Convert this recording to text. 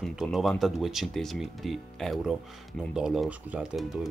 92 centesimi di euro, non dollaro, scusate, dovevo